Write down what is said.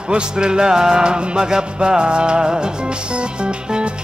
Πως τρελά μ' αγαπάς.